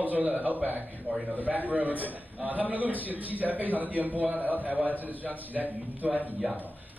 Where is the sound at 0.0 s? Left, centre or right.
Right.